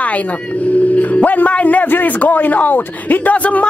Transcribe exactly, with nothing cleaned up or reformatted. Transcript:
When my nephew is going out, it doesn't matter.